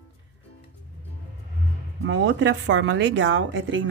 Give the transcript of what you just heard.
Uma outra forma legal é treinar.